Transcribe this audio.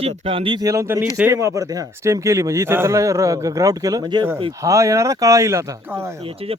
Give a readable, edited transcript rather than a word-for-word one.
फांदी इथे लावून त्यांनी इथे स्टेम वापरते हा. स्टेम केली, म्हणजे इथे त्याला ग्राउट केलं. म्हणजे हा येणारा काळा येईल आता. काळा. याचे जे.